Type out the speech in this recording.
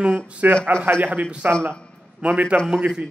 Cheikh Alhaji Habib Sall moom itam mu ngi fi.